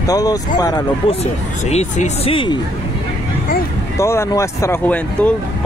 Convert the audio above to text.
Todos para los buzos. Sí, sí, sí. Toda nuestra juventud.